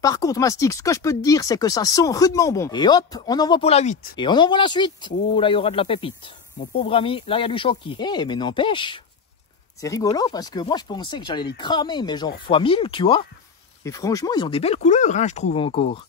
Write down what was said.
Par contre, Mastic, ce que je peux te dire, c'est que ça sent rudement bon. Et hop, on envoie pour la 8. Et on envoie la suite. Ouh, là, il y aura de la pépite. Mon pauvre ami, là, il y a du choquis. Eh, mais n'empêche, c'est rigolo parce que moi, je pensais que j'allais les cramer, mais genre fois 1000, tu vois. Et franchement, ils ont des belles couleurs, hein, je trouve encore.